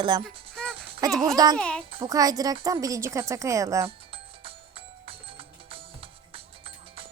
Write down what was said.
Hadi buradan Evet. bu kaydıraktan birinci kata kayalım.